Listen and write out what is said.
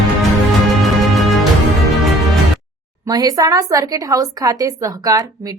Mehsana circuit house ખાતે સહકાર, મીઠાઈ.